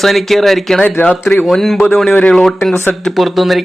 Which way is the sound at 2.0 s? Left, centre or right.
Left.